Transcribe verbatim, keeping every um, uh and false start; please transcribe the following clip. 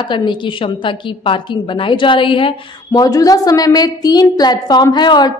करने की क्षमता की पार्किंग बनाई जा रही है। मौजूदा समय में तीन प्लेटफॉर्म है और।